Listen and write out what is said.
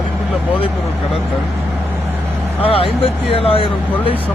மதிப்புள்ள போதைப்பொருள் கடத்தல். ஆக 57,000 கொள்ளை.